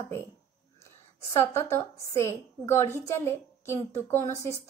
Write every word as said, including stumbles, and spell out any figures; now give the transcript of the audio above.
ଭାବେ। ସତତ ସେ ଗଢ଼ି ଚାଲେ, କିନ୍ତୁ କୌଣସି।